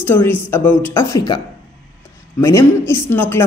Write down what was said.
Stories about Africa. My name is Nokla